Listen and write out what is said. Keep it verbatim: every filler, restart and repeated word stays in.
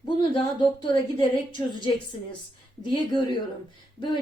Bunu da doktora giderek çözeceksiniz diye görüyorum. Böyle.